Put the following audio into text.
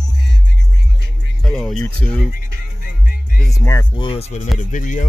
Hello YouTube. This is Mark Woods with another video.